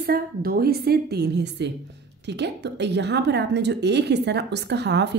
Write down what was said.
हिस्सा, दो हिस्से, तीन हिस्से, ठीक है। तो यहाँ पर आपने जो एक हिस्सा ना उसका हाफ।